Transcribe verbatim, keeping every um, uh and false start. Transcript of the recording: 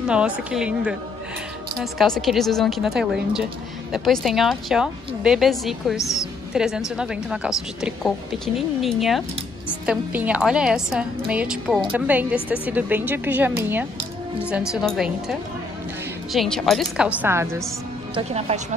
Nossa, que linda. As calças que eles usam aqui na Tailândia. Depois tem, ó, aqui, ó, bebezicos, trezentos e noventa, uma calça de tricô pequenininha. Estampinha, olha essa, meio tipo, também desse tecido bem de pijaminha, duzentos e noventa. Gente, olha os calçados. Tô aqui na parte.